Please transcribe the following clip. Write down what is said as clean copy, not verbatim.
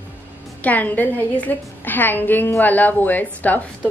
Candle है ये, इसलिए हैंगिंग वाला वो है स्टफ, तो।